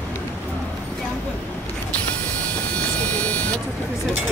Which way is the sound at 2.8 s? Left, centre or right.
Left.